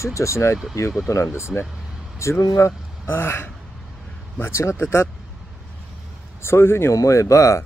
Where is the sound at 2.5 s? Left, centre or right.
Left.